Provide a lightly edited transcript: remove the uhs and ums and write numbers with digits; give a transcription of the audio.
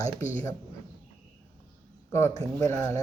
ายปีครับ ก็ถึงเวลาแล้ว